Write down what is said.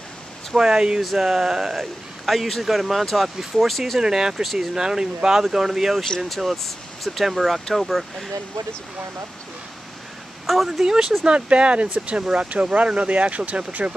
That's why I usually go to Montauk before season and after season. I don't even bother going to the ocean until it's September, October. And then what does it warm up to? Oh, the ocean's not bad in September, October. I don't know the actual temperature,